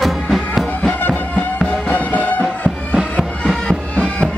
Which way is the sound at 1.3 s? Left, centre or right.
Left.